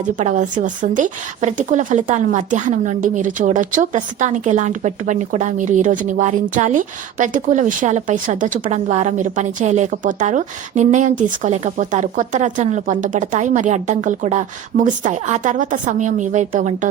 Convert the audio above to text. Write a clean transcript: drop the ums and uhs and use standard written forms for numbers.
పడవలసి వస్తుంది. ప్రతికూల ఫలితాలను మధ్యాహ్నం నుండి మీరు చూడొచ్చు. ప్రస్తుతానికి ఎలాంటి పెట్టుబడిని కూడా మీరు ఈ రోజు నివారించాలి. ప్రతికూల విషయాలపై శ్రద్ధ చూపడం ద్వారా మీరు పని చేయలేకపోతారు, నిర్ణయం తీసుకోలేకపోతారు. కొత్త రచనలు పొందబడతాయి మరియు అడ్డంకులు కూడా ముగుస్తాయి. ఆ తర్వాత సమయం మీ వైపే ఉంటుంది.